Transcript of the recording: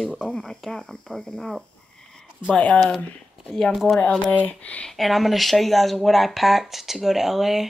Oh my god, I'm bugging out. But yeah, I'm going to LA, and I'm gonna show you guys what I packed to go to LA.